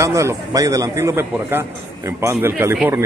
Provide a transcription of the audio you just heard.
Del Valle del Antílope por acá en Palmdale, California.